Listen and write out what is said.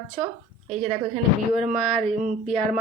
এই যে দেখো এখানে বিয়ের মা, পিয়ার মা।